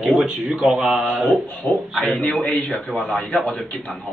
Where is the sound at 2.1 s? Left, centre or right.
Centre.